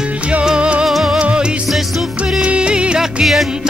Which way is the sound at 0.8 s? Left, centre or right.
Centre.